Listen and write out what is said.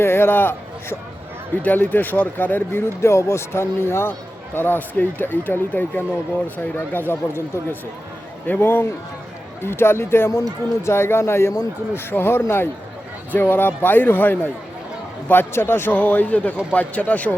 এরা ইটালিতে সরকারের বিরুদ্ধে অবস্থান নিয়ে তারা আজকে ইটালিতে নগর সাইরা গাজা পর্যন্ত গেছে। এবং ইটালিতে এমন কোনো জায়গা নাই, এমন কোনো শহর নাই যে ওরা বাইর হয় নাই। বাচ্চাটা সহ, এই যে দেখো বাচ্চাটা সহ।